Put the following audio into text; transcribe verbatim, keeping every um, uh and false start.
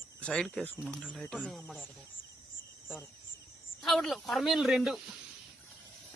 సైడ్కి వేసుకున్నాం లైట్. సరే, కొరమీలు రెండు.